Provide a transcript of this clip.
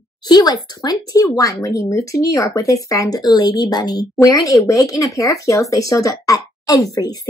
He was 21 when he moved to New York with his friend Lady Bunny. Wearing a wig and a pair of heels, they showed up at every